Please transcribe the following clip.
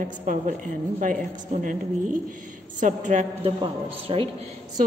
X power n. By exponent we subtract the powers, right? So.